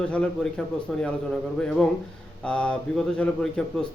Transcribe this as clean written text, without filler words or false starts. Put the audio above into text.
সালের পরীক্ষার প্রশ্ন নিয়ে আলোচনা করব এবং বিগত সালের পরীক্ষার প্রশ্ন।